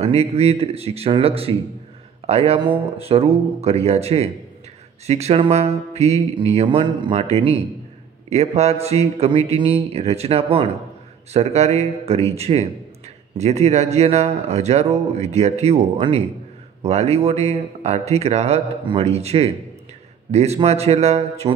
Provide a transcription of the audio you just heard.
અનેકવિધ શિક્ષણલક્ષી આયામો શરૂ કર્યા છે. શિક્ષણમાં ફી નિયમન માટેની એફઆરસી કમિટીની રચના પણ સરકારે કરી છે, જેથી રાજ્યના હજારો વિદ્યાર્થીઓ અને વાલીઓને આર્થિક રાહત મળી છે. દેશમાં છેલ્લા.